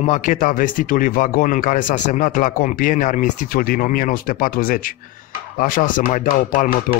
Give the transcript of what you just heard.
Macheta vestitului vagon în care s-a semnat la Compiègne armistițiul din 1940. Așa să mai dau o palmă pe o